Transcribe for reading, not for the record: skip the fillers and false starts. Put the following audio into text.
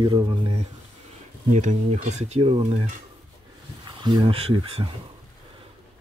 Нет, они не фасетированные. Я ошибся.